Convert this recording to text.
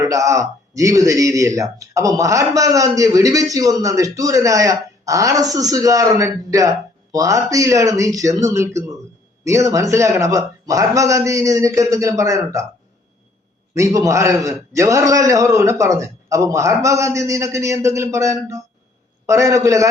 ആ ജീവിത രീതിയെല്ലാം. അപ്പൊ മഹാത്മാഗാന്ധിയെ വെടിവെച്ച് കൊന്ന നിഷ്ഠൂരനായ RSSകാരന്റെ പാർട്ടിയിലാണ് നീ ചെന്ന് നിൽക്കുന്നത്. നീ അത് മനസ്സിലാക്കണം. അപ്പൊ മഹാത്മാഗാന്ധി ഇനി നിനക്ക് എന്തെങ്കിലും പറയാനുണ്ടോ? നീ ഇപ്പൊ ജവഹർലാൽ നെഹ്റുവിനെ പറഞ്ഞ്, അപ്പൊ മഹാത്മാഗാന്ധി നിനക്ക് നീ എന്തെങ്കിലും പറയാനുണ്ടോ? പറയാനൊക്കില്ല.